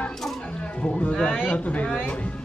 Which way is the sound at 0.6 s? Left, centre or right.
Left.